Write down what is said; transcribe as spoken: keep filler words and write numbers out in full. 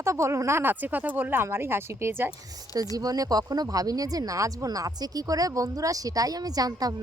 কথা বলবো না, নাচের কথা বললে আমারই হাসি পেয়ে যায়। তো জীবনে কখনো ভাবিনি যে নাচবো, নাচে কি করে বন্ধুরা সেটাই আমি জানতাম।